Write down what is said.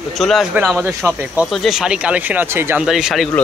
তো চলে আসবেন আমাদের শপে। কত যে শাড়ি কালেকশন আছে এই জামদানি শাড়িগুলো।